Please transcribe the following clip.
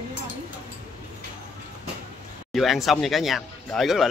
Vừa ăn xong nha cả nhà, đợi rất là.